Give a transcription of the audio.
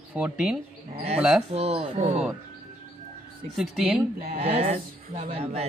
14 plus 4, 16 plus 11.